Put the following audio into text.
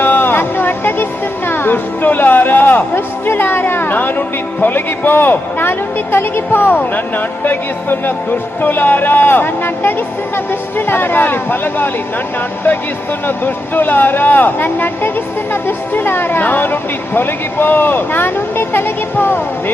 నన్ను అడ్డగిస్తున్న దుష్టులారా, దుష్టులారా, నా నుండి తొలగిపో. నా నుండి తొలగిపో. నన్ను అడ్డగిస్తున్న దుష్టులారా, నన్ను అడ్డగిస్తున్న దుష్టులారా, పలకాలి, పలకాలి. నన్ను అడ్డగిస్తున్న దుష్టులారా, నన్ను అడ్డగిస్తున్న దుష్టులారా, నా నుండి తొలగిపో. నా నుండి తొలగిపో.